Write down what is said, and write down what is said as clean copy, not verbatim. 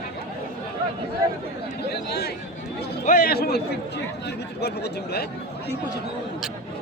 ওই। কি করছিস?